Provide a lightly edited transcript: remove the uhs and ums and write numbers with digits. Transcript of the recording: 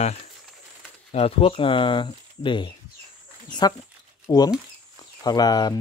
Thuốc để sắc uống hoặc là.